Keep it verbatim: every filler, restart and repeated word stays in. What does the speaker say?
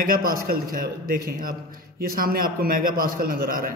Mega pascal दिखाया, देखें आप, ये सामने आपको मेगा पास्कल नज़र आ रहा है।